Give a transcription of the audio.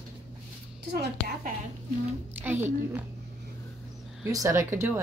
Doesn't look that bad. No. I hate you. You said I could do it.